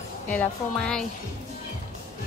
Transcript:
Này là phô mai.